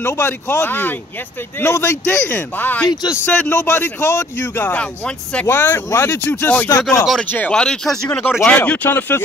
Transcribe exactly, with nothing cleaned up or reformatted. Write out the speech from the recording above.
Nobody called Bye. You. Yes, they did. No, they didn't. Bye. He just said nobody Listen, called you guys. You got one second. Why? Why did you just step Oh, you're gonna up? Go to jail. Why did? Because you're gonna go to jail. Why Are you trying to?